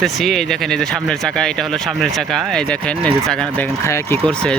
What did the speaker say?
এই দেখেন, এই যে সামনের চাকা, এটা হলো সামনের চাকা। এই দেখেন, এই যে চাকা দেখেন খায়া কি করছে।